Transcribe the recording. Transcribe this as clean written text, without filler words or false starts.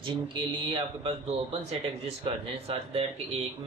जिनके लिए आपके पास दो open set exist कर जाएं सच that कि एक।